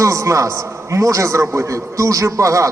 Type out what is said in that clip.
З нас може зробити дуже багато.